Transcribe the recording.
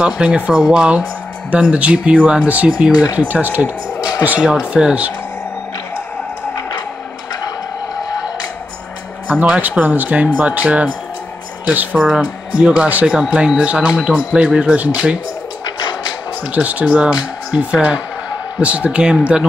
Start playing it for a while, then the GPU and the CPU is actually tested to see how it fares. I'm no expert on this game, but just for you guys' sake I'm playing this. I normally don't play Ridge Racing 3, but just to be fair, this is the game that